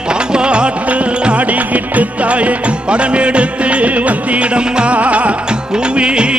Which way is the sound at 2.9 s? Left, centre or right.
Right.